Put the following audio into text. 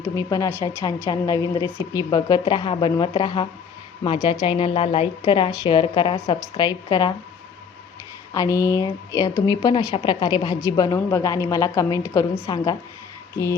तुम्ही पण अशा छान छान नवीन रेसिपी बघत राहा, बनवत राहा. माझ्या चॅनलला लाईक करा, शेअर करा, सबस्क्राईब करा आणि तुम्ही पण अशा प्रकारे भाजी बनवून बघा आणि मला कमेंट करून सांगा की.